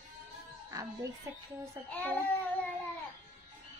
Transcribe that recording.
आप देख सकते हो सबको।